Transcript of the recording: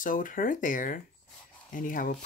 Sewed her there, and you have a